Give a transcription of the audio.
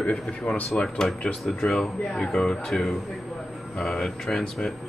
If you want to select like just the drill, you go to transmit.